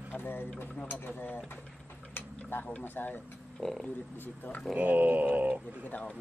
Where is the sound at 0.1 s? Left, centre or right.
Left.